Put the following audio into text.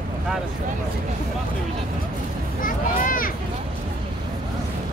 Хорошо.